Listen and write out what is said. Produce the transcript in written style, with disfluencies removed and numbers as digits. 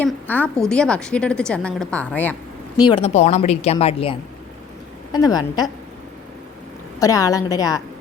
ആ പുതിയ പക്ഷിയുടെ അടുത്ത് ചെന്ന് അങ്ങോട്ട് പറയാം, നീ ഇവിടുന്ന് പോകണം, ഇവിടെ ഇരിക്കാൻ പാടില്ല എന്ന് പറഞ്ഞിട്ട് ഒരാളങ്ങോട്ട്.